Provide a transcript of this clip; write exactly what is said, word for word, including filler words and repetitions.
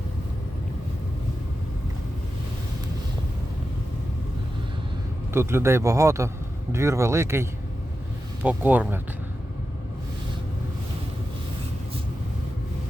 Тут людей багато, двір великий, покормлять.